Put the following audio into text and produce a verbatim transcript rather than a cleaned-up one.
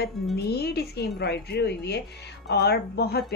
NEET इसकी embroidery हुई हुई है और बहुत।